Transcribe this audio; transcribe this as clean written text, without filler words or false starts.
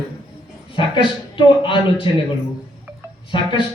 ಸಾಕಷ್ಟು ಆಲೋಚನೆಗಳು, ಸಾಕಷ್ಟು.